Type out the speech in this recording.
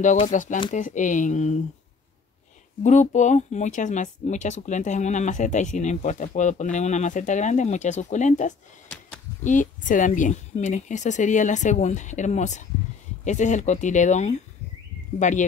Hago trasplantes en grupo, muchas suculentas en una maceta, y si no importa, puedo poner en una maceta grande muchas suculentas y se dan bien. Miren, esta sería la segunda, hermosa. Este es el cotiledón variegado.